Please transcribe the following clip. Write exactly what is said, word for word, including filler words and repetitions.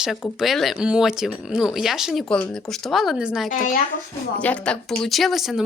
Ще купили моті. Ну, я ще ніколи не куштувала, не знаю, як так, Е, я коштувала. як так вийшло.